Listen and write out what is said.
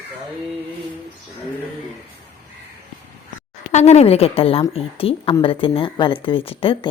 അങ്ങനെ ഇവർ കെട്ടെല്ലാം ഏറ്റി അമ്പലത്തിന് വലത്ത് വെച്ചിട്ട്.